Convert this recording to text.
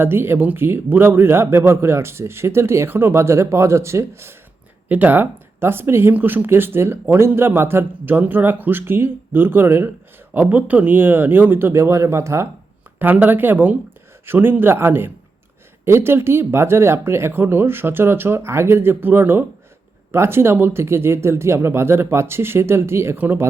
দাদি এবং কি বুড়া বুড়িরা ব্যবহার করে আসছে। সে তেলটি এখনও বাজারে পাওয়া যাচ্ছে। এটা তাসমির হিমকুসুম কেশ তেল অনিদ্রা, মাথার যন্ত্রণা, খুশকি দূরকরণের অভ্যর্থ নিয়মিত ব্যবহারের মাথা ঠান্ডা রাখে এবং সুনিদ্রা আনে। এই তেলটি বাজারে আপনার এখনও সচরাচর আগের যে পুরানো প্রাচীন আমল থেকে যে তেলটি আমরা বাজারে পাচ্ছি সেই তেলটি এখনও।